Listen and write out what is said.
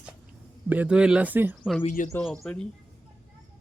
બે તો એ લસી, પણ બીજો તો પડી.